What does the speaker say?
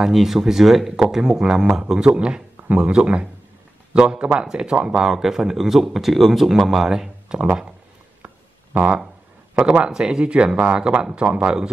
Nhìn xuống phía dưới có cái mục là mở ứng dụng nhé, mở ứng dụng này. Rồi các bạn sẽ chọn vào cái phần ứng dụng, chữ ứng dụng MM đây, chọn vào. Đó. Và các bạn sẽ di chuyển và các bạn chọn vào ứng dụng.